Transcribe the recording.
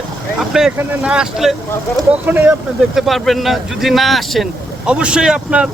আপনি এখানে না আসলে কখনোই আপনি দেখতে পারবেন না। যদি না আসেন অবশ্যই আপনার।